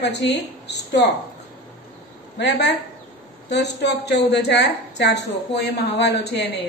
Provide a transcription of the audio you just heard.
પછી સ્ટોક, બરાબર? તો સ્ટોક 14,400, કોઈ એમાં હવાલો છે નહીં.